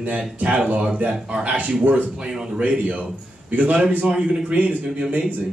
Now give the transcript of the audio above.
That catalog that are actually worth playing on the radio, because not every song you're going to create is going to be amazing.